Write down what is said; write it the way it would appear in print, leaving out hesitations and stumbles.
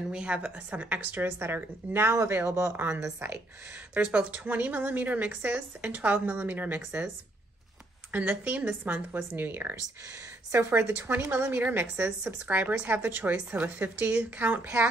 And we have some extras that are now available on the site. There's both 20 millimeter mixes and 12 millimeter mixes. And the theme this month was New Year's. So for the 20 millimeter mixes, subscribers have the choice of a 50 count pack.